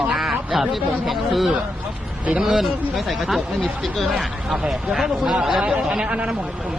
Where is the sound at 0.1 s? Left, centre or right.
Centre.